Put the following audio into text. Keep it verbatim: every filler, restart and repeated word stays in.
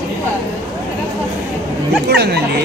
ಉಪ್ಪುಳನಲ್ಲಿ.